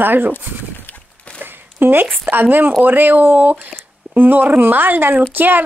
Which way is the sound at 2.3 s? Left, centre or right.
Right.